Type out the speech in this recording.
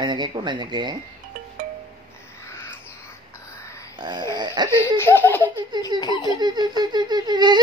Nanya ke, ku nanya ke.